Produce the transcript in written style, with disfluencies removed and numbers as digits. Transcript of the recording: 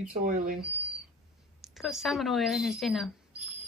Needs oiling. He's got salmon oil in his dinner.